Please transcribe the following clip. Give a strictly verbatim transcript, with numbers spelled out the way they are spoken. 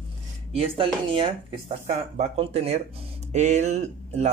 Y esta línea que está acá va a contener el, la